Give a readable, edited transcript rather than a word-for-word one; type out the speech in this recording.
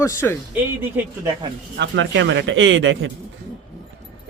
অবশ্যই। এই দিকে একটু দেখান আপনার ক্যামেরাটা, এই দেখেন।